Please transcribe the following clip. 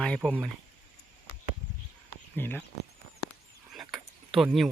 ไม้ผมมัน นี่ละ แล้วก็ต้นงิ้ว